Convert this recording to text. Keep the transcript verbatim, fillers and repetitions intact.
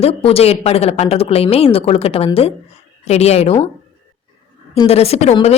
பூஜை ஏற்பாடுகளை பண்ணுறதுக்குள்ளேயுமே இந்த கொழுக்கட்டை வந்து ரெடி ஆகிடும். இந்த ரெசிபி ரொம்பவே.